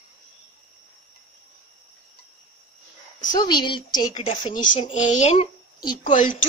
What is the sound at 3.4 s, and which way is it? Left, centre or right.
A child's voice, centre.